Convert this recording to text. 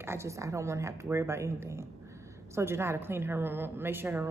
I don't want to have to worry about anything. So Janiyah clean her room, make sure her